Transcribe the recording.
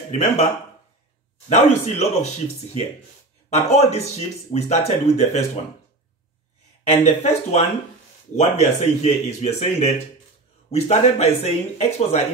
Remember, now you see a lot of shifts here. But all these shifts, we started with the first one. And the first one, what we are saying here is we are saying that we started by saying exports are